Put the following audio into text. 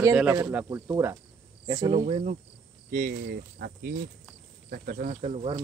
La cultura. Eso es lo bueno, que aquí las personas de este lugar.